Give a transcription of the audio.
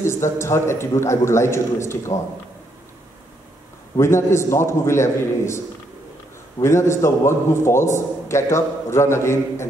Is the third attribute I would like you to stick on. Winner is not who will every race. Winner is the one who falls, get up, run again, and